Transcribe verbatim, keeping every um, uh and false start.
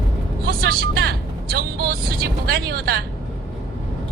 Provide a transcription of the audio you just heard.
호솔 식당 정보 수집부관이오다.